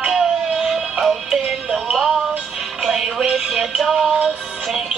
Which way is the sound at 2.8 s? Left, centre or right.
Centre.